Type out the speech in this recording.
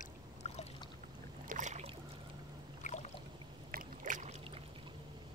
(no speech)